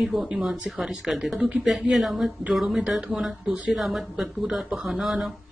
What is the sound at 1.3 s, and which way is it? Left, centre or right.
Speech, right.